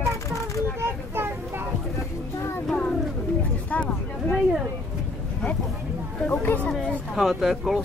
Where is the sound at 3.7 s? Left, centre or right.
Left.